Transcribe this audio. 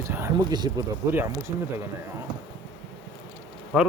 잘 먹기 싶어도 벌이 안 먹습니다, 그네요. 바로.